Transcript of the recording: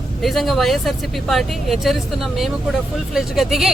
నిజంగా వైఎస్ఆర్సీపీ పార్టీ హెచ్చరిస్తున్నాం, మేము కూడా ఫుల్ ఫ్లెడ్జ్ గా దిగి.